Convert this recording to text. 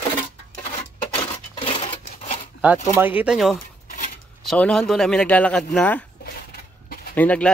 At kung makikita nyo, sa unahan doon ay may naglalakad na. May